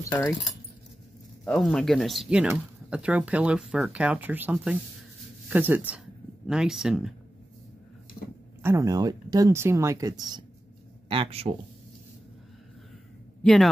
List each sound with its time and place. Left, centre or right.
0.0 s speech: centre
1.4 s speech: centre
8.6 s speech: centre
13.4 s speech: centre